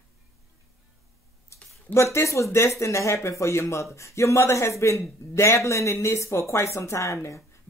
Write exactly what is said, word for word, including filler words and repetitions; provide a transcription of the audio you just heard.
But this was destined to happen for your mother. Your mother has been dabbling in this for quite some time now.